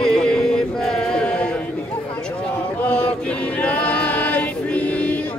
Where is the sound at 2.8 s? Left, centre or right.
Centre.